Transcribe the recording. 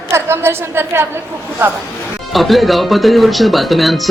करकंब दर्शनतर्फे आपले खूप खूप आभार. आपल्या गाव पातळीवरच्या बातम्यांचा.